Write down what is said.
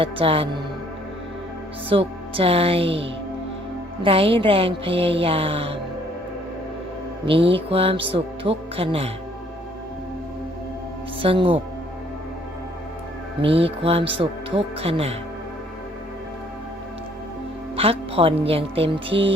จรรย์ สุขใจ ไร้แรงพยายาม มีความสุขทุกขณะ สงบ มีความสุขทุกขณะ พักผ่อนอย่างเต็มที่